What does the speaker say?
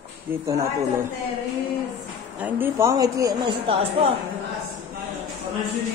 Dito natuloy. Ay, hindi pa, may sa taas pa.